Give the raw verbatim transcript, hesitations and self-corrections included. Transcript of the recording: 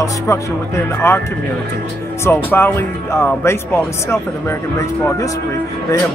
Structure within our community. So finally, uh, baseball itself in American baseball history, they have